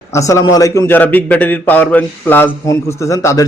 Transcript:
আসসালামু আলাইকুম। যারা বিগ ব্যাটারির power bank plus phone খুঁজতেছেন তাদের।